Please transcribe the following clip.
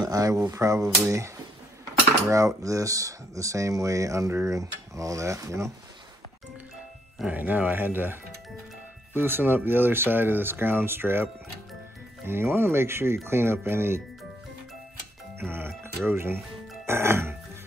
I will probably route this the same way under and all that, you know. All right, now I had to loosen up the other side of this ground strap, and you want to make sure you clean up any corrosion.